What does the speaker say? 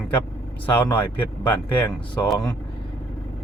กับสาวน้อยเพชรบ้านแพงสอง